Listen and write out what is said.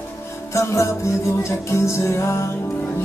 Tan rápido ya 15 años.